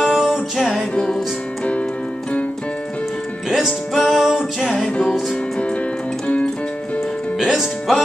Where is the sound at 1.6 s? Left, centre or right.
Left.